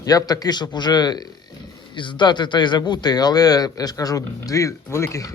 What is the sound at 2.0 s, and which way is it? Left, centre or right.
A man's voice, left.